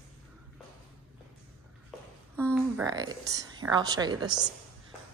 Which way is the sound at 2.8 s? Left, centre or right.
Centre.